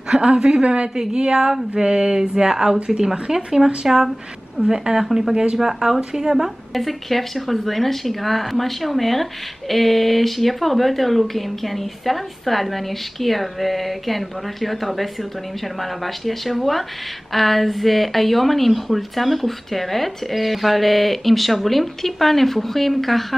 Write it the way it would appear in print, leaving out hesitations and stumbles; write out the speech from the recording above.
אבי באמת הגיע, וזה האאוטפיטים הכי יפים עכשיו, ואנחנו ניפגש ב outfit הבא. איזה כיף שחוזרים לשגרה, מה שאומר שיהיה פה הרבה יותר לוקים, כי אני אסע למשרד ואני אשקיע, וכן, והולך להיות הרבה סרטונים של מה לבשתי השבוע. אז היום אני עם חולצה מכופתרת, אבל עם שרוולים טיפה נפוחים, ככה.